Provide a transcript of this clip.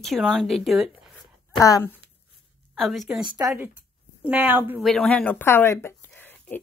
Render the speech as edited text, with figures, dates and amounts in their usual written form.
Too long to do it. I was going to start it now, but we don't have no power, but it